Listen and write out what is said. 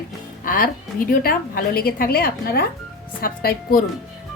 আর ভিডিওটা ভালো লেগে থাকলে আপনারা সাবস্ক্রাইব করুন।